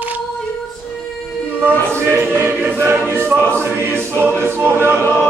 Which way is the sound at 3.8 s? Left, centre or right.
Right.